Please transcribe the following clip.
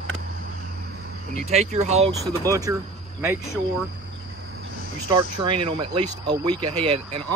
When you take your hogs to the butcher, make sure you start training them at least a week ahead. And